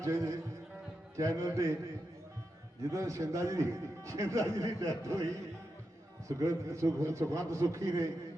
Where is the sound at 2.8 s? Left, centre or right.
Right.